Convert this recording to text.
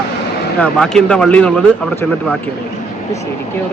ബാക്കി എന്താ വള്ളി എന്നുള്ളത് അവിടെ ചെന്നിട്ട് ബാക്കി അറിയാം. ശരിക്കും.